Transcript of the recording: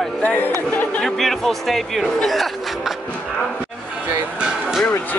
Thank you. You're beautiful. Stay beautiful. Jaden. We were.